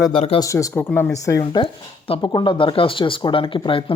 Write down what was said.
దరఖాస్తు చేసుకోకుండా మిస్ అయి ఉంటే తప్పకుండా దరఖాస్తు చేసుకోవడానికి ప్రయత్నం.